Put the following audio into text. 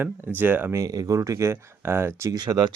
যে আমি এই গরুটিকে চিকিৎসা দেওয়ার।